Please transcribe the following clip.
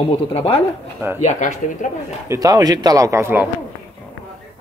O motor trabalha e a caixa também trabalha. E tá o jeito que tá lá o carro lá.